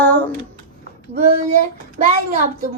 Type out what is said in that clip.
Böyle ben yaptım.